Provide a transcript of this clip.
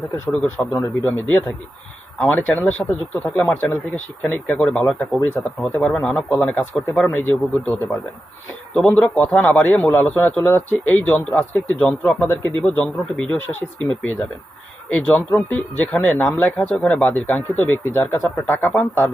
থেকে শুরু করে সব ধরনের ভিডিও আমি দিয়ে থাকি। আমার এই চ্যানেলের সাথে যুক্ত থাকলে আমার চ্যানেল থেকে শিক্ষা নিক্ষা করে ভালো একটা কবিরাজ আপনি হতে পারবেন, মানব কল্যাণে কাজ করতে পারবেন, এই যে উপকৃত হতে পারবেন। তো বন্ধুরা, কথা না বাড়িয়ে মূল আলোচনায় চলে যাচ্ছি। এই যন্ত্র, আজকে একটি যন্ত্র আপনাদেরকে দিব, যন্ত্রটি ভিডিও শেষে স্ক্রিনে পেয়ে যাবেন। এই যন্ত্রটি যেখানে নাম লেখা আছে ওখানে বাদীর কাঙ্ক্ষিত ব্যক্তি যার কাছে আপনি টাকা পান তার